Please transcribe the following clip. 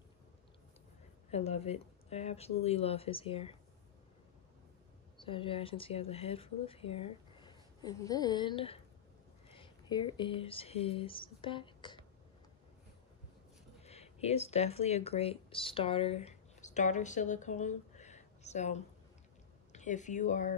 I love it. I absolutely love his hair. So as you guys can see, he has a head full of hair. And then here is his back. He is definitely a great starter silicone. So if you are